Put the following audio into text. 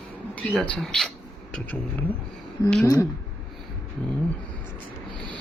ঠিক আছে। চুমু। হুম।